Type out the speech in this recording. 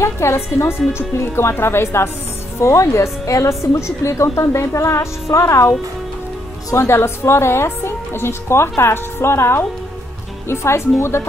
E aquelas que não se multiplicam através das folhas, elas se multiplicam também pela haste floral. Quando elas florescem, a gente corta a haste floral e faz muda.